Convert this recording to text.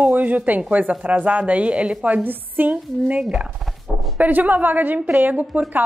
Sujo, tem coisa atrasada aí, ele pode sim negar. Perdi uma vaga de emprego por causa